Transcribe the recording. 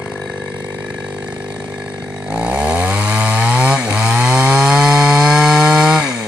(no speech)